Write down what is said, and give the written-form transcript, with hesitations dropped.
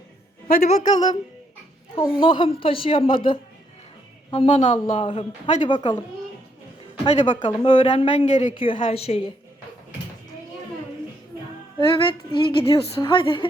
Hadi bakalım. Allah'ım taşıyamadı. Aman Allah'ım. Hadi bakalım. Hadi bakalım. Öğrenmen gerekiyor her şeyi. Evet, iyi gidiyorsun. Hadi.